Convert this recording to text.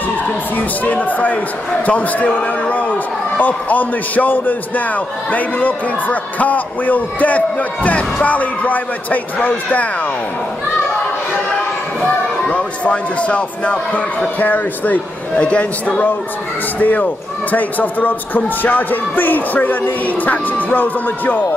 She's confused in the face. Tom Steele and Leonie Rose up on the shoulders now. Maybe looking for a cartwheel death. No, Death Valley driver takes Rose down. Rose finds herself now perched precariously against the ropes. Steele takes off the ropes, comes charging. V-trigger knee catches Rose on the jaw.